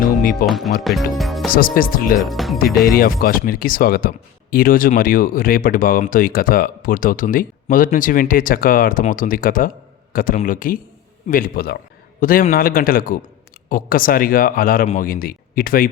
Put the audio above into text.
Me Pavan Kumar Pentu. Suspense thriller the diary of కాశ్మీర్కి స్వాగతం. ఈరోజు మరియు రేపటి భాగంతో ఈ కథ పూర్తవుతుంది. మొదటి నుంచి వింటే చక్కగా అర్థమవుతుంది కథ. కథనంలోకి వెళ్ళిపోదాం. ఉదయం 4 గంటలకు ఒక్కసారిగా అలారం మోగింది. ఇటువైపు.